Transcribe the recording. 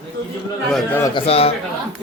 बघ, बघ कसा.